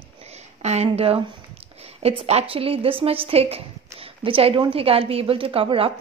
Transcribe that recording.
And it's actually this much thick, which I don't think I'll be able to cover up.